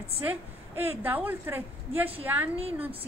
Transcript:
E da oltre 10 anni non si